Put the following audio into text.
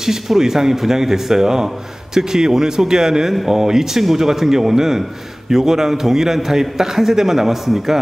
70% 이상이 분양이 됐어요. 특히 오늘 소개하는 2층 구조 같은 경우는 요거랑 동일한 타입 딱 한 세대만 남았으니까.